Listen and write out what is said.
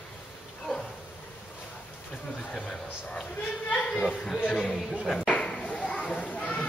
Jetzt muss ich dir mal was sagen. Teraz funktionen.